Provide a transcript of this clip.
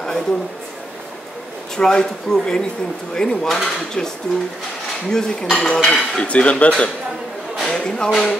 I don't try to prove anything to anyone. We just do music and we love it. It's even better. In our